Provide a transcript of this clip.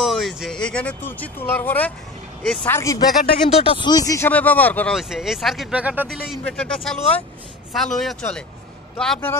ওই যে এইখানে তুলছি, তোলার পরে এই সার্কিট ব্রেকারটা কিন্তু একটা সুইচ হিসাবে ব্যবহার করা হয়েছে। এই সার্কিট ব্রেকারটা দিলে ইনভার্টারটা চালু হয়, চালু হয়ে চলে। তো আপনারা